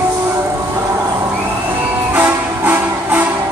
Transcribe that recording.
(no speech)